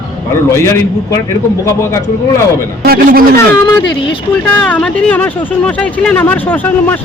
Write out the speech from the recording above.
ভালো lawyer input করেন। এরকম বোকা বোকা কাজ করে কোনো লাভ হবে না। স্কুলটা আমাদেরই, স্কুলটা আমাদেরই। আমার শ্বশুর মশাই ছিলেন, আমার শ্বশুর মশাই।